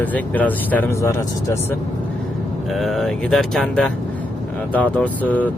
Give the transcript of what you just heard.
Gelecek biraz işlerimiz var açıkçası. Giderken de daha doğrusu.